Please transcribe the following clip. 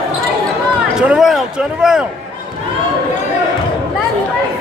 Turn around, turn around.